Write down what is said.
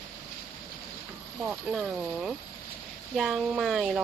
เบาะหนัง ยางใหม่